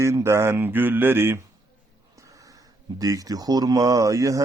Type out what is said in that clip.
Gülleri. Dikti hurmayı.